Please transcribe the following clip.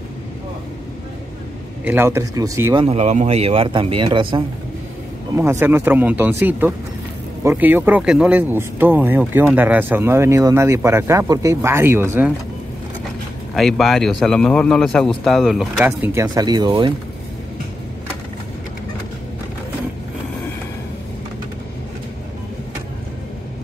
Es la otra exclusiva, nos la vamos a llevar también, raza. Vamos a hacer nuestro montoncito, porque yo creo que no les gustó, ¿eh? ¿O qué onda, raza? No ha venido nadie para acá, porque hay varios, ¿eh? Hay varios. A lo mejor no les ha gustado los castings que han salido hoy.